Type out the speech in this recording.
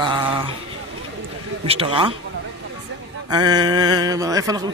המשטרה. איפה אנחנו?